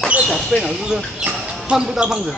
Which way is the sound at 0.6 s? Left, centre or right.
Centre.